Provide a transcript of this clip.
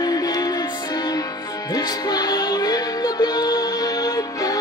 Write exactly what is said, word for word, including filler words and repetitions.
Of sin. There's power in the blood.